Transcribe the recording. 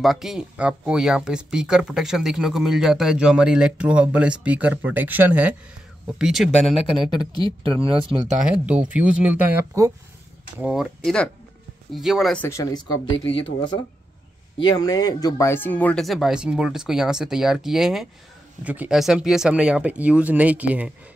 बाकी आपको यहाँ पे स्पीकर प्रोटेक्शन देखने को मिल जाता है, जो हमारी electro hub वाला स्पीकर प्रोटेक्शन है। और पीछे बनाना कनेक्टर की टर्मिनल्स मिलता है, दो फ्यूज़ मिलता है आपको। और इधर ये वाला सेक्शन, इसको आप देख लीजिए थोड़ा सा। ये हमने जो बायसिंग वोल्टेज है, बायसिंग वोल्टेज को यहाँ से तैयार किए हैं, जो कि SMPS हमने यहाँ पे यूज़ नहीं किए हैं।